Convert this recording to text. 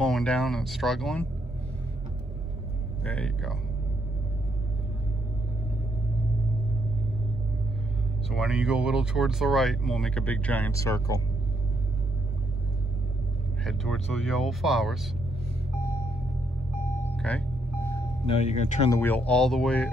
Slowing down and struggling. There you go. So why don't you go a little towards the right and we'll make a big giant circle. Head towards those yellow flowers. Okay. Now you're going to turn the wheel all the way.